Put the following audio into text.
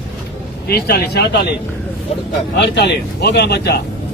45, 46, 48, 49.